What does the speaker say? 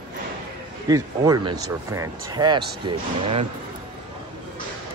These ornaments are fantastic, man.